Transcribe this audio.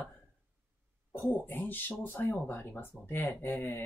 抗炎症作用がありますので、